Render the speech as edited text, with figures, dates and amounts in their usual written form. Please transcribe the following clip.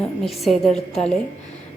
Mix ചെയ്തെടുത്താൽ.